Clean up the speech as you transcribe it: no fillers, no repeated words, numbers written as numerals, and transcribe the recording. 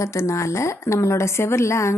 நம்மளோட செவரில்.